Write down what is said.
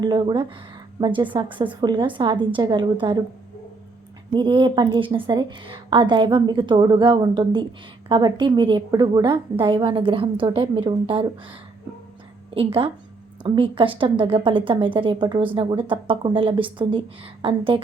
కూడా మంచి సక్సెస్ఫుల్గా సాధించగలుగుతారు. మీరు ఏ పని చేసినా సరే ఆ దైవం మీకు తోడుగా ఉంటుంది. కాబట్టి మీరు ఎప్పుడు కూడా దైవానుగ్రహంతో మీరు ఉంటారు. ఇంకా మీ కష్టం దగ్గ ఫలితం అయితే రేపటి రోజున కూడా తప్పకుండా లభిస్తుంది. అంతే.